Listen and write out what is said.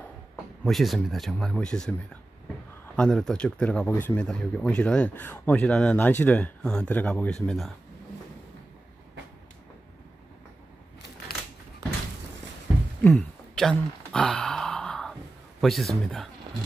멋있습니다. 정말 멋있습니다. 안으로 또 쭉 들어가 보겠습니다. 여기 온실 안에 난실을 들어가 보겠습니다. 짠! 아, 멋있습니다.